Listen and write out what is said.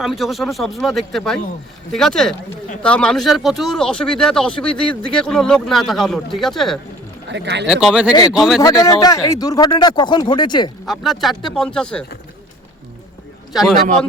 আমি চোখের সামনে সবসময় দেখতে পাই, ঠিক আছে? তা মানুষের প্রচুর অসুবিধা, তা অসুবিধার দিকে কোনো লোক না তাকানোর, ঠিক আছে? কবে থেকে সমস্যা? এই দুর্ঘটনাটা কখন ঘটেছে? আপনার 4:50-এ, 4:50।